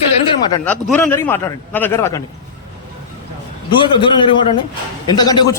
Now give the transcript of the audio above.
వెనక మాట్లాడండి, నాకు దూరం జరిగి మాట్లాడండి, నా దగ్గర రాకండి. దూరం దూరం జరిగి మాట్లాడండి. ఎంత గంట కూర్చో.